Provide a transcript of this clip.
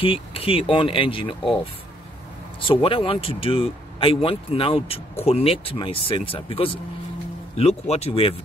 Key on, engine off. So what I want to do, I want now to connect my sensor, because look what we have.